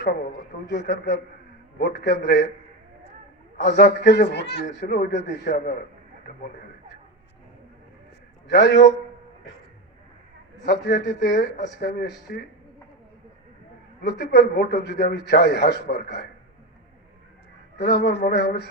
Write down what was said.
সম্ভবত ওই যে ওইখানকার ভোট কেন্দ্রে আজাদকে যে ভোট দিয়েছিল ওইটা দেখে আমার এটা মনে হয়েছে। যাই হোক, ছাতিহাটিতে আজকে আমি এসেছি। লতিফের ভোটও যদি আমি চাই হাঁস মার্কায়, তাহলে আমার মনে হবে।